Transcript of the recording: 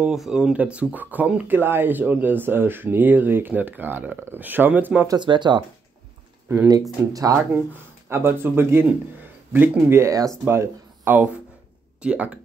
Und der Zug kommt gleich und es Schnee regnet gerade. Schauen wir jetzt mal auf das Wetter in den nächsten Tagen. Aber zu Beginn blicken wir erstmal auf die